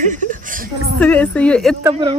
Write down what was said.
यस्तो यस्तो यो यता पुरा।